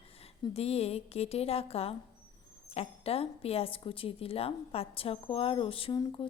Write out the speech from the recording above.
দিয়ে কেটে রাখা একটা পেঁয়াজ কুচি দিলাম, 5-6 কোয়া রসুন কুচি।